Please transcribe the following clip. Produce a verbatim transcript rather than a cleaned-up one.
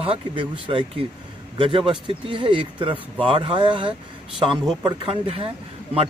कि बेगूसराय की गजब स्थिति है, एक तरफ बाढ़ आया है, सांभो प्रखंड है।